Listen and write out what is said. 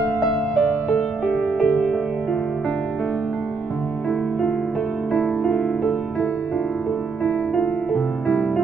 (no speech)